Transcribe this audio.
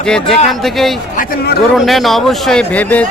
যে যেখান থেকেই গরু নেন অবশ্যই ভেবে।